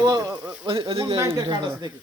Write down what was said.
কোন ব্যাংকের কার্ড আছে দেখি।